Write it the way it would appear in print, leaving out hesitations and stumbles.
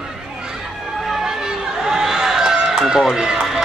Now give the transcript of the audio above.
Gol.